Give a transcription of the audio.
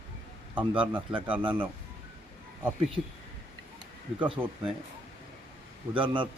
आमदार नसल्याकारणानं अपेक्षित विकास होत नाही. उदाहरणार्थ.